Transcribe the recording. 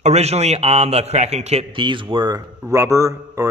Originally on the Kraken kit, these were rubber, or